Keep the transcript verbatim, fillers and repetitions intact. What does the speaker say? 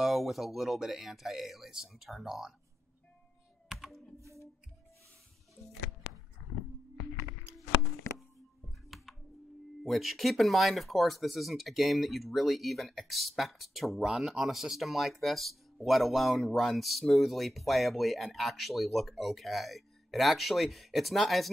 With a little bit of anti-aliasing turned on. Which, keep in mind, of course, this isn't a game that you'd really even expect to run on a system like this, let alone run smoothly, playably, and actually look okay. It actually, it's not, it's